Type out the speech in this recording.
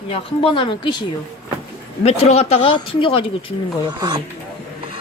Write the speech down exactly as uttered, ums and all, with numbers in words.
그냥 한 번 하면 끝이에요. 맵 들어갔다가 튕겨가지고 죽는 거예요, 폰이.